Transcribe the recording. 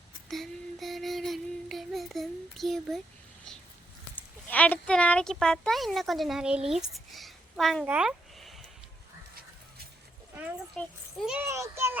அடுத்த நாளைக்கு பார்த்தா இன்னும் கொஞ்சம் நிறைய லீவ்ஸ். வாங்க. இங்க வைக்கல.